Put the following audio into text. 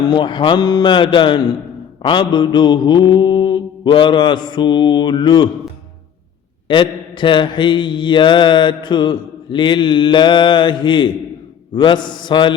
Muhammeden abduhu ve rasuluh. Ettehiyyatu lillahi ve.